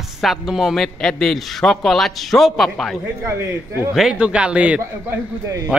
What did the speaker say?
Assado no momento é dele, Chocolate Show, papai. O rei do galeto. O rei do galeto. É o barrigudo aí.